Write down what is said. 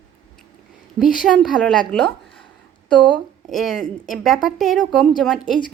ভীষণ ভালো লাগলো। তো ব্যাপারটা এরকম, যেমন এই।